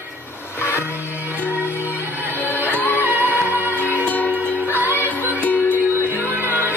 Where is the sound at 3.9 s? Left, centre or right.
Left.